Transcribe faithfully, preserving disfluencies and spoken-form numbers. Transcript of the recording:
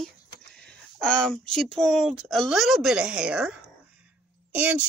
Um, she pulled a little bit of hair, and she